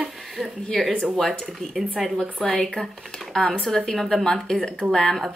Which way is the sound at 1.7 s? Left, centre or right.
Centre.